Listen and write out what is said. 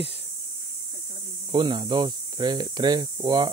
Una, dos, tres, tres, cuatro.